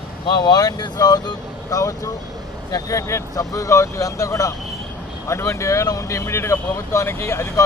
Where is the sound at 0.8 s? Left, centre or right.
Left.